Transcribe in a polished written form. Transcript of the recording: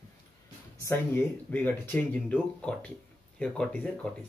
Sin A we got to change into cot A. Here cot is there, cot is.